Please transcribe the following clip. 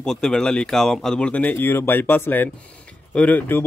പൊത്ത് വെള്ളം ലീക്കാവാം. അതുപോലെ തന്നെ ഈ ഒരു ബൈപ്പാസ് ലൈൻ ഒരു ട്യൂബ്.